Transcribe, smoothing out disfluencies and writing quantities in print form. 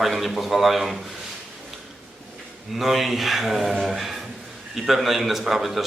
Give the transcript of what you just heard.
Fajną nie pozwalają. No i pewne inne sprawy też.